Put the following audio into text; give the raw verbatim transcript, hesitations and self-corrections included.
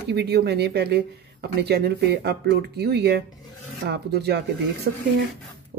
की वीडियो मैंने पहले अपने चैनल पे अपलोड की हुई है, आप उधर जाके देख सकते हैं।